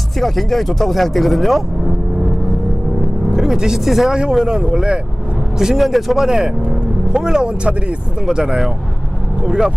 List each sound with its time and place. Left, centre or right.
0.2 s speech: centre
3.3 s speech: centre